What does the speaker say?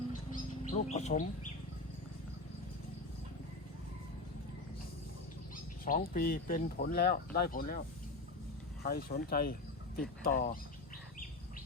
ลูกผสม 2 ปีเป็นผลแล้วได้ผลแล้ว ใครสนใจติดต่อ